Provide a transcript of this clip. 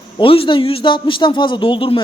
O yüzden %60'tan fazla doldurmayalım.